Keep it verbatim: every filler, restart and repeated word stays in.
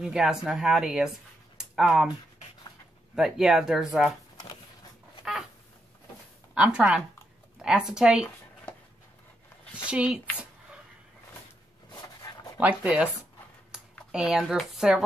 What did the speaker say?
You guys know how it is. Um, but yeah, there's a, ah, I'm trying acetate sheets like this, and there's several.